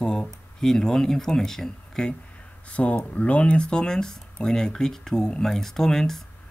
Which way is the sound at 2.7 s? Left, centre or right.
Left.